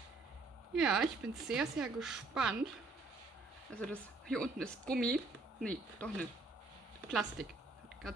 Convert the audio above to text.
Ja, ich bin sehr, sehr gespannt. Also das hier unten ist Gummi. Nee, doch nicht. Plastik. Hat